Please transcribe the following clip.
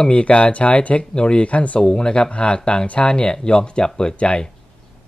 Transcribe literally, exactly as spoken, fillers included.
มีการใช้เทคโนโลยีขั้นสูงนะครับหากต่างชาติเนี่ยยอมที่จะเปิดใจ